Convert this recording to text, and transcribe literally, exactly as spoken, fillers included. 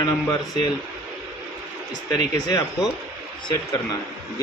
Number self, इस तरीके से आपको सेट करना है।